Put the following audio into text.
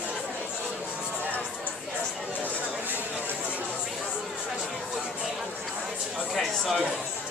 Okay, so.